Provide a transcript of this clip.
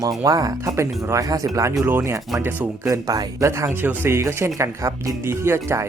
มองว่าถ้าเป็น 150 ล้านยูโรเนี่ยมันจะสูงเกินไป และทางเชลซีก็เช่นกันครับ ยินดีที่จะจ่าย